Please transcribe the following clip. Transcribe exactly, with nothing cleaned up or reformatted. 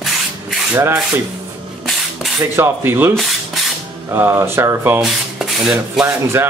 That actually takes off the loose uh, styrofoam, and then it flattens out.